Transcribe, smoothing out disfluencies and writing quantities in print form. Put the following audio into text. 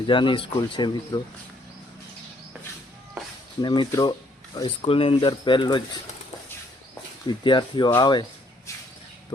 મજાની સ્કૂલ છે મિત્રો. ને મિત્રો, સ્કૂલની અંદર પહેલો જ વિદ્યાર્થીઓ આવે.